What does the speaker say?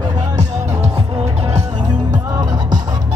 'Cause you're a good girl and you know it.